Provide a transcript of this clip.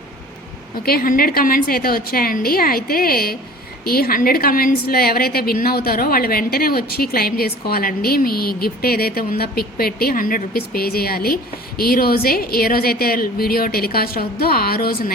Okay, 100 comments అయితే వచ్చాయండి. అయితే ఈ 100 కమెంట్స్లో ఎవరైతే విన్ అవుతారో వాళ్ళు వెంటనే వచ్చి క్లెయిమ్ చేసుకోవాలండి. మీ గిఫ్ట్ ఏదైతే ఉందో పిక్ పెట్టి 100 రూపీస్ పే చేయాలి. ఈ రోజే, ఏ రోజైతే వీడియో టెలికాస్ట్ అవుతుందో ఆ రోజు.